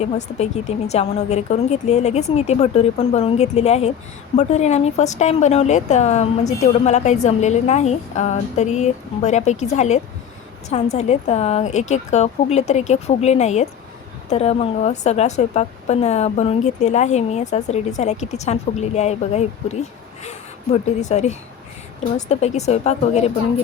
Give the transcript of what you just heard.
मस्तपैकी ते मी जामून वगैरे करून घेतले. लगेच मी ते भटुरे पण बनवून घेतलेले आहेत. भटुरे ना मी फर्स्ट टाईम बनवलेत, म्हणजे तेवढं मला काही जमलेले नाही, तरी बऱ्यापैकी झालेत, छान झालेत. एक एक फुगले तर एक एक फुगले नाही आहेत. तर मग सगळा स्वयंपाक पण बनवून घेतलेला आहे मी. असाच रेडी झाला. किती छान फुगलेली आहे बघा ही पुरी, भटुरी सॉरी. तर मस्तपैकी स्वयंपाक वगैरे बनवून घेतला.